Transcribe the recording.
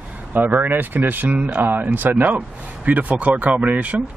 Very nice condition inside and out. Beautiful color combination.